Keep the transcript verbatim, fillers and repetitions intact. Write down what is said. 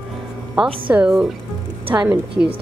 Also, thyme infused.